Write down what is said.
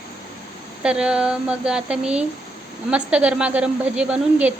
तर मग आता मी मस्त गरमागरम भजे बनवून घेते.